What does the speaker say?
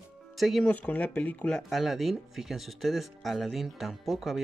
Seguimos con la película Aladdin. Fíjense ustedes, Aladdin tampoco había